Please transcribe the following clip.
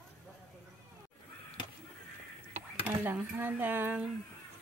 Halang-halang.